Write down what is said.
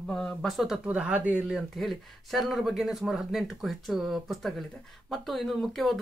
ಬಸವ ತತ್ವದ ಹಾದಿಯಲ್ಲಿ ಅಂತ ಹೇಳಿ ಶರಣರ ಬಗ್ಗೆನೇ ಸುಮಾರು 18ಕ್ಕೂ ಹೆಚ್ಚು ಪುಸ್ತಕಗಳಿದೆ. ಮತ್ತು ಇನ್ನು ಮುಖ್ಯವಾದ.